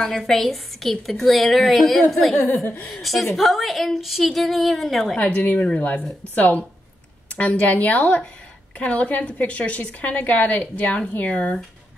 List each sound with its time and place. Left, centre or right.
0.2 s a woman's voice: centre
2.6 s a woman's voice: left
2.9 s a woman's voice: centre
5.1 s a woman's voice: left